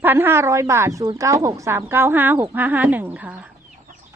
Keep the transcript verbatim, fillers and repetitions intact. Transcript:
พันห้าร้อยบาท ศูนย์เก้าหกสามเก้าห้าหกห้าห้าหนึ่งค่ะ